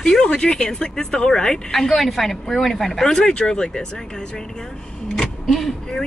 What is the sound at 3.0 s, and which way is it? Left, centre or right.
Speech, centre.